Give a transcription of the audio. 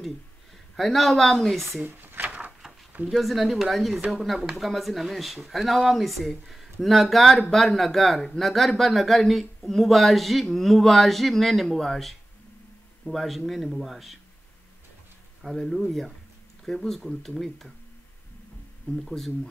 Hari n'aho bamwise, niryo zina ndiburangirizeho ko ntabwo mvuga amazina menshi. Hari n'aho bamwise Nagari Bar Nagari. Nagari Bar Nagari ni mubaji, mubaji mwene mubaji, mubaji mwene mubaji. Haleluya! Twebwe uzi ukuntu tumwita? Umukozi w'umuhanga.